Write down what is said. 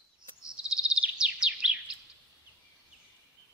(no speech)